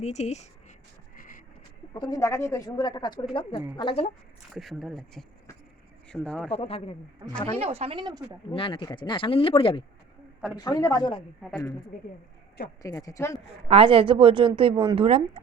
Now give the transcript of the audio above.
দিয়েছিস। প্রথম দিন দেখা দিয়ে তো এই সুন্দর একটা কাজ করে দিলাম। আর লাগছে না? খুব সুন্দর লাগছে, সুন্দর। কত থাকবে না? সামনে নিয়ে নেবো, সামনে নিয়ে নেবো চুলটা। না না, ঠিক আছে, না সামনে নিলে পড়ে যাবে। তাহলে সামনে নিলে বাজেও লাগবে। হ্যাঁ, দেখে যাবে। ঠিক আছে, চল। আজ এত পর্যন্তই বন্ধুরা।